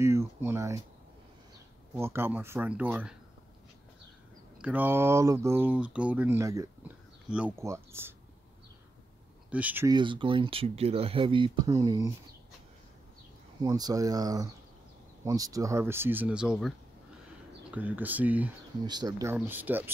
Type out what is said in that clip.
View when I walk out my front door. Look at all of those golden nugget loquats. This tree is going to get a heavy pruning once the harvest season is over, because you can see, let me step down the steps.